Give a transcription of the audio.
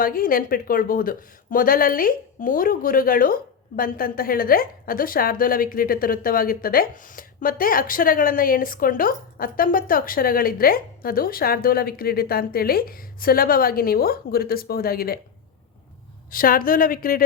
ನೆನ್ಪಿಟ್ಕೊಳ್ಬಹುದು. ಮೊದಲಲ್ಲಿ ಮೂರು ಗುರುಗಳು ಬಂತಂತ ಹೇಳಿದ್ರೆ ಅದು ಶಾರ್ದೂಲ ವಿಕ್ರೀಡಿತ ವೃತ್ತವಾಗಿರ್ತದೆ. ಮತ್ತು ಅಕ್ಷರಗಳನ್ನು ಎಣಿಸ್ಕೊಂಡು 19 ಅಕ್ಷರಗಳಿದ್ದರೆ ಅದು ಶಾರ್ದೂಲ ವಿಕ್ರೀಡಿತ ಅಂತೇಳಿ ಸುಲಭವಾಗಿ ನೀವು ಗುರುತಿಸಬಹುದಾಗಿದೆ. ಶಾರ್ದೂಲ ವಿಕ್ರೀಡಿತ.